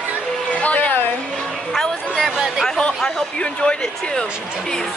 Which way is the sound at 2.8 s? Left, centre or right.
Centre.